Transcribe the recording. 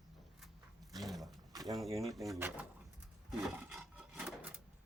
นี่วะ ยังนิดนึงอยู่